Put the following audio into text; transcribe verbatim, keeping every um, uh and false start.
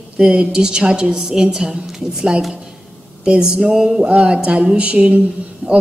The discharges enter. It's like there's no uh, dilution of.